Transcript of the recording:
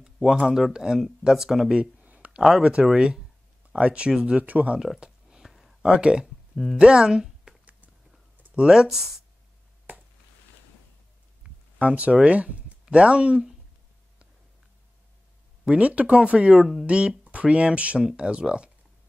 100, and that's gonna be arbitrary. I choose the 200. Okay, then then we need to configure the preemption as well.